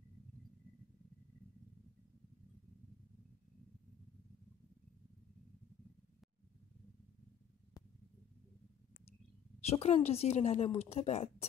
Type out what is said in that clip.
شكرا جزيلا على متابعة.